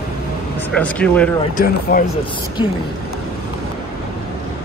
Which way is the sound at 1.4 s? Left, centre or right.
Left.